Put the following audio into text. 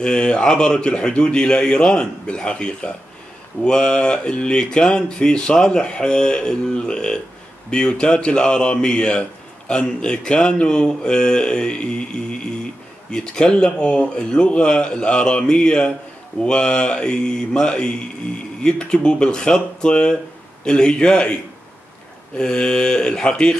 عبرت الحدود إلى إيران بالحقيقة. واللي كان في صالح البيوتات الآرامية أن كانوا يتكلموا اللغة الآرامية ويكتبوا بالخط الهجائي. الحقيقة.